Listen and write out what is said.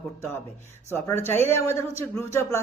করতে হবে। সো আপনারা চাইলে আমাদের হচ্ছে গ্লুটা প্লাস।